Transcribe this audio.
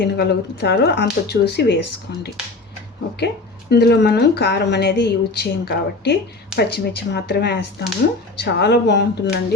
తినగలుగుతారో అంత చూసి వేసుకోండి. ఓకే, ఇందులో మనం కారం అనేది యూజ్ చేయం కాబట్టి పచ్చిమిర్చి మాత్రమే వేస్తాము. చాలా బాగుంటుందండి.